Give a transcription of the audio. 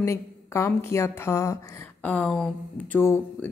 हमने काम किया था जो।